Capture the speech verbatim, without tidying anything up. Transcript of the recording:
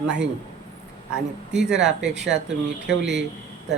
नाही. आणि ती जर अपेक्षा तुम्ही ठेवली तर.